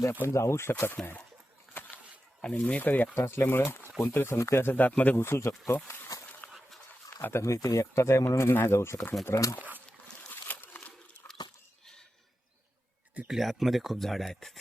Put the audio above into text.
आपण जाऊ शकत नाही आणि मी तर एकटा असल्यामुळे कोणतरी संगती असेल तर आतमध्ये घुसू शकतो. आता मी ते एकटाच आहे म्हणून मी नाही जाऊ शकत मित्रांनो. तिकडे आतमध्ये खूप झाडं आहेत.